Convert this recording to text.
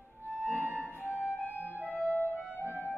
(no speech)